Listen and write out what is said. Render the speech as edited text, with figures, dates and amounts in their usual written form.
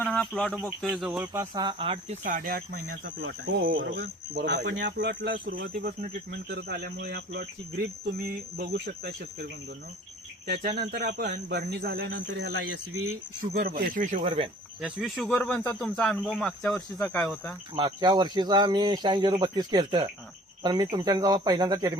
हा प्लॉट बघतोय, जवळपास हा 8 ते 8.5 महिन्याचा प्लॉट आहे. हो. बरोबर? बरोबर आहे. आपण या प्लॉटला सुरुवातीपासून ट्रीटमेंट करत आल्यामुळे या प्लॉटची ग्रीप तुम्ही बघू शकता शेतकरी बंधूंनो. त्याच्यानंतर आपण भरणी झाल्यानंतर ह्याला SV sugar बन. SV sugar ban. SV sugar बनचा तुमचा अनुभव मागच्या वर्षीचा काय होता? मागच्या वर्षीचा मी 86 032 केलं, पण मी तुमच्या जेव्हा पहिल्यांदा ट्रीटमेंट.